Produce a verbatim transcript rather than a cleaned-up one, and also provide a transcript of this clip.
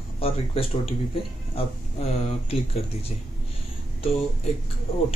और request O T P पे आप आ, क्लिक कर दीजिए। तो एक ओ।